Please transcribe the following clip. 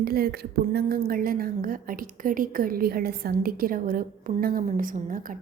இருக்கிற புன்னங்கங்களில் நாங்கள் அடிக்கடி கேள்விகளை சந்திக்கிற ஒரு புன்னகம்னு சொன்னால்.